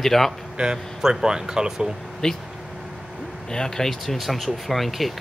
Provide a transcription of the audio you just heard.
It up. Yeah, very bright and colourful. Yeah, okay, he's doing some sort of flying kick.